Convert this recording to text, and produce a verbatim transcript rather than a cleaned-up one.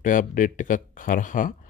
Update එකක් හරහා.